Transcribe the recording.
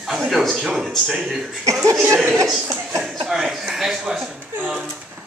I think I was killing it. Stay here. Stay. All right, next question.